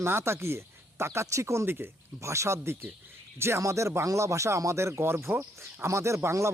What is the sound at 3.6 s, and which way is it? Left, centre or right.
Speech, right.